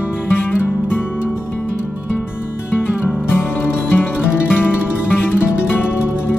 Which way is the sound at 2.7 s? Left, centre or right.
Left.